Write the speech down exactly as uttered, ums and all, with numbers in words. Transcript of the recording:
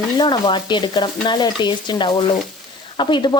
നല്ലോണം വാട്ടിയെടുക്കണം, എന്നാലേ ടേസ്റ്റ് ഉണ്ടാവുള്ളൂ. അപ്പോൾ ഇതുപോലെ.